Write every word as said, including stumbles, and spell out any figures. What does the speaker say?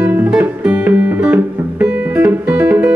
(no speech)